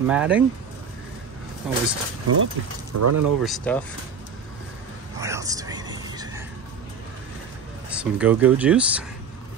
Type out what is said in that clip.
Matting. Always running over stuff. What else do we need? Some go-go juice.